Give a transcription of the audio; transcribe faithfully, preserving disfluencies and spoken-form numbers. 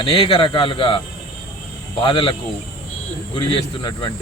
అనేక రకాలుగా బాధలకు గురి చేస్తున్నటువంటి.